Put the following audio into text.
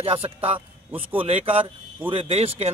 जा सकता। उसको लेकर पूरे देश के।